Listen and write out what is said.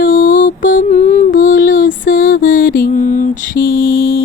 రూపంబులు సవరించి.